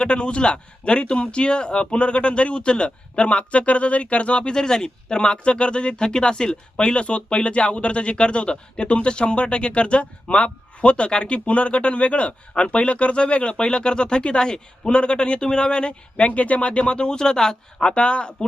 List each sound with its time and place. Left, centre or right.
0.0 s speech: left